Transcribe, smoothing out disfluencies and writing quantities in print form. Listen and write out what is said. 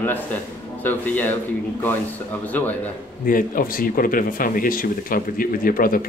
Leicester. So hopefully we can grind a result out there. Yeah, obviously you've got a bit of a family history with the club, with your brother.